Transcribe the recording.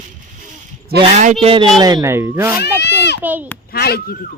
લે, આ કેરી લઈને આવી જો. થાળી કીધી.